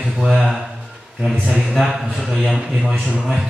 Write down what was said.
Que pueda realizar INDAP. Nosotros ya hemos hecho lo nuestro.